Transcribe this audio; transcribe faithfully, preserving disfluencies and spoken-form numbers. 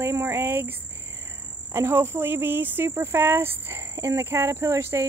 Lay more eggs and hopefully be super fast in the caterpillar stage.